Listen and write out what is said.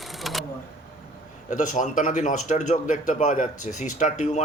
এ তো সন্তানাদি নষ্টের যোগ দেখতে পাওয়া যাচ্ছে, সিস্টার টিউমার।